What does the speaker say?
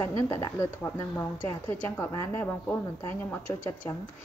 សាច់ហ្នឹងទៅដាក់លើទ្រាប់ហ្នឹងហ្មងចាធ្វើចឹងក៏បានដែរបងប្អូនប៉ុន្តែខ្ញុំអត់ចូលចិត្តចឹង។